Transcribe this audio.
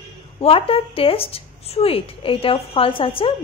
Water taste sweet, এইটাও false আছে।